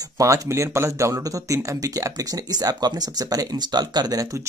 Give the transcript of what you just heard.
5 million plus download है, तो 3 MB की एप्लीकेशन है। इस ऐप को आपने सबसे पहले इंस्टॉल कर देना है। तो।